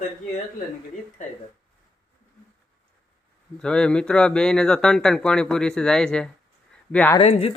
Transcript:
એટલે નીકળી જ ખાઈ. જોઈએ મિત્રો, બે ને જો ત્રણ ત્રણ પાણીપુરી છે જાય છે. બે હારે જીત.